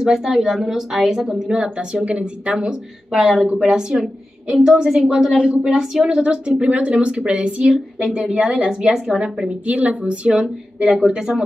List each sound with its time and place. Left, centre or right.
0.0 s a woman's voice: centre; by 2.5 s right
2.5 s a woman's voice: centre
5.7 s speech: centre
6.1 s a woman's voice: right
9.7 s a woman's voice: right; by 11.4 s centre